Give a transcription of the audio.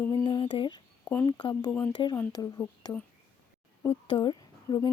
রবীন্দ্রনাথের কোন কাব্যগ্রন্থের অন্তর্ভুক্ত? উত্তর।